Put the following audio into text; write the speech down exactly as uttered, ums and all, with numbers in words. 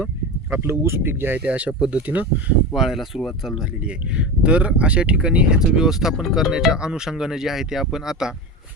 आपलं ऊस पीक जे आहे ते अशा पद्धतीनं वाळायला सुरुवात चालू झालेली आहे. तर अशा ठिकाणी ह्याचं व्यवस्थापन करण्याच्या अनुषंगानं जे आहे ते आपण आता.